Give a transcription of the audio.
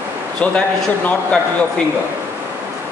So that it should not cut your finger.